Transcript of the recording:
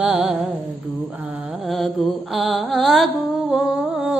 ಆಗು ಆಗು ಆಗುವೋ.